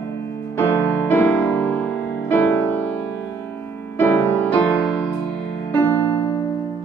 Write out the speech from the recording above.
(no speech)